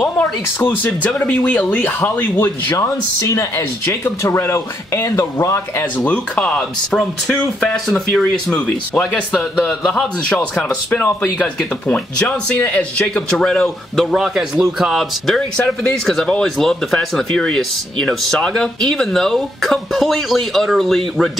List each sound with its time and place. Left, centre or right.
0.2 s speech: left
2.8 s speech: left
5.9 s speech: centre
8.5 s speech: centre